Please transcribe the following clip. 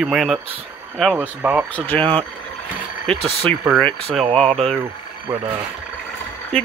Minutes out of this box of junk. It's a SuperXL auto, but you